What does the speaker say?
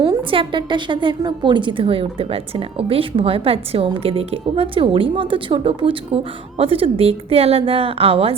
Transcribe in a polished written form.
ওম চ্যাপ্টারটার সাথে এখনও পরিচিত হয়ে উঠতে পারছে না। ও বেশ ভয় পাচ্ছে ওমকে দেখে। ও ভাবছে ওরই মতো ছোট পুচকু, অথচ দেখতে আলাদা, আওয়াজ।